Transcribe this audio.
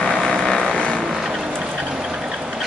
(no speech)